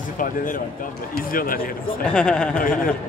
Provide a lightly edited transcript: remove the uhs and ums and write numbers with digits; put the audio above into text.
İfadeleri var, tamam mı? İzliyorlar yarım saat. Bayılıyorum.